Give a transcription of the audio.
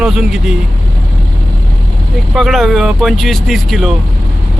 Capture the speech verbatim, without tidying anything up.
अजून किती एक पकडा पंचवीस तीस किलो.